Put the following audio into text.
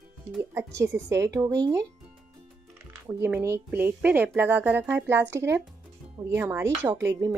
ये अच्छे से सेट हो गई हैं। और ये मैंने एक प्लेट पे रैप लगा कर रखा है, प्लास्टिक रैप। और ये हमारी चॉकलेट भी।